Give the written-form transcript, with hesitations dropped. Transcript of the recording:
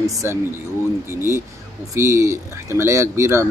5 مليون جنيه، وفي احتمالية كبيرة.